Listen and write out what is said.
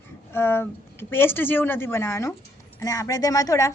Paste જેવું નથી બનાવવાનું. અને આપણે તેમાં થોડા